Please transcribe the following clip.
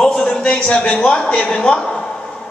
Both of them things have been what? They have been what?